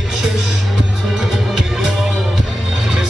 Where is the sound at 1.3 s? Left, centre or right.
Centre.